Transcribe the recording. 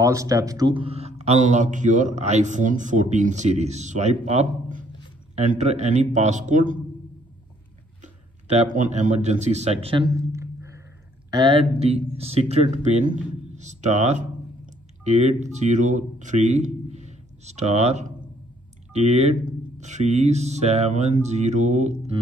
All steps to unlock your iPhone 14 series. Swipe up, enter any passcode, tap on emergency section, add the secret pin *803 *83709.